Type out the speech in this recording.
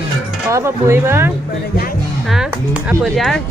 ขอป้าปุ๋ยเบิ้ง ฮะอ่ะเปิดยาย